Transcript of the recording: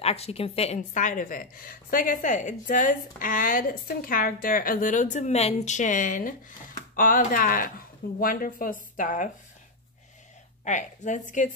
Actually can fit inside of it. So like I said, it does add some character, a little dimension, all that wonderful stuff. All right, let's get